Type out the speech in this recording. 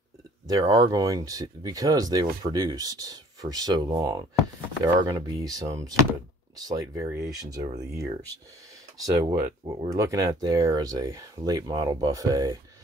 There are going to, because they were produced for so long, there are going to be some sort of slight variations over the years. So what we're looking at there is a late model Buffet.